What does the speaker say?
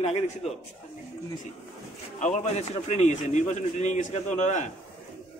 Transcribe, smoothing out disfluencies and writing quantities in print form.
আগে দেখছি তো, আগরপাড়া গেছি, সব ট্রেনিং গেছে, নির্বাচনী ট্রেনিং গেছে তো ওনারা।